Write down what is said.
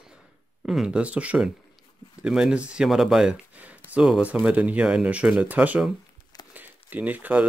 Das ist doch schön. Immerhin ist es hier mal dabei. So, was haben wir denn hier? Eine schöne Tasche, die nicht gerade